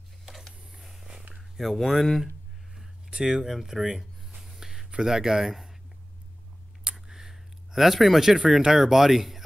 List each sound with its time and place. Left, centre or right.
0.2 s spray: centre
0.7 s a sound: centre
1.4 s speech: centre
3.1 s speech: centre
3.4 s speech: centre
4.4 s a sound: centre
5.0 s speech: centre
7.1 s a sound: centre
8.7 s speech: centre